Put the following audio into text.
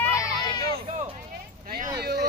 Thank you.